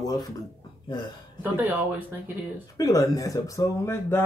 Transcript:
Was fluke. Yeah. Don't they always think it is? Speaking of the next episode, let's dive.